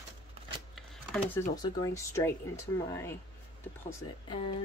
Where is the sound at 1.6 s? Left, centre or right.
Centre.